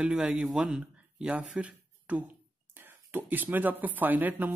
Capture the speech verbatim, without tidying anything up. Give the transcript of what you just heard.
Value आएगी one या फिर टू। तो इसमें जो आपके फाइनाइट नंबर।